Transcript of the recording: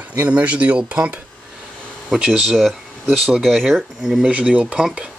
I'm going to measure the old pump, which is this little guy here. I'm going to measure the old pump.